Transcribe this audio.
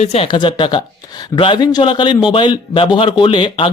হয়েছে 1000 টাকা। ড্রাইভিং চলাকালীন মোবাইল ব্যবহার করলে।